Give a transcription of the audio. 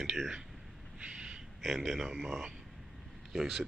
Here, and then you sit.